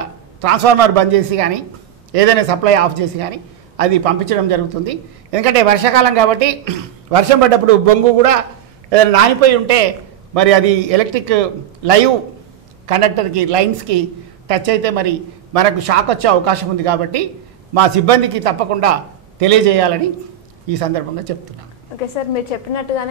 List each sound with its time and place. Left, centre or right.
0.4 s a man's voice: right